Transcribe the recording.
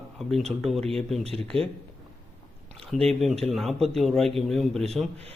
அப்படின்னு சொல்லிட்டு ஒரு ஏபிஎம்சி இருக்குது. அந்த ஏபிஎம்சியில் 41 ரூபாய்க்கு மினிமம் ப்ரைஸும்.